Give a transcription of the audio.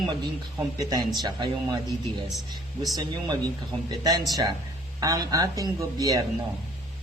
Maging kakompetensya, kayong mga DDS, gusto nyo maging kakompetensya ang ating gobyerno.